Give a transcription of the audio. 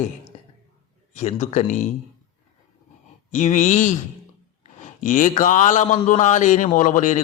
ఎందుకని? ఇవి ఏ కాలమందునా లేని మూలము లేని.